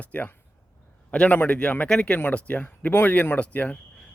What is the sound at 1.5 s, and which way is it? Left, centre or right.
A man's voice, left.